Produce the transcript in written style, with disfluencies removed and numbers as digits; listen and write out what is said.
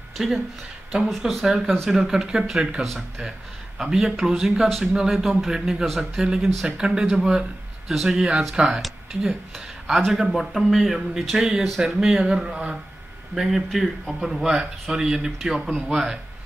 ठीक है, तो हम उसको सेल कंसिडर करके ट्रेड कर सकते हैं। अभी ये क्लोजिंग का सिग्नल है तो हम ट्रेड नहीं कर सकते, लेकिन सेकंड डे जब जैसे कि आज का है, ठीक है, आज अगर बॉटम में नीचे ही ये सेल में ही अगर bank Nifty open हुआ है, सॉरी ये निफ्टी ओपन हुआ है।